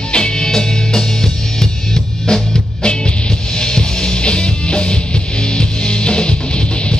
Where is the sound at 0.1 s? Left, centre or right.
Centre.